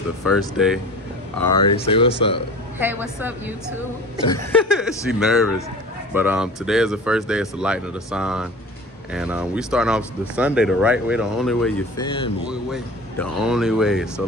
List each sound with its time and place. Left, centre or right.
0.2 s speech: centre
1.4 s speech: centre
2.8 s speech: centre
4.3 s speech: centre
5.0 s speech: centre
12.0 s speech: centre
12.4 s speech: centre